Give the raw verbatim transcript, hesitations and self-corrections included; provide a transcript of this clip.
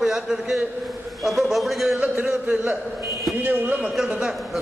யார்கிட்ட இருக்கு? அப்போ பப்ளிக் இல்லை, திருவற்று இல்லை, இங்கே உள்ள மக்கள்கிட்ட தான்.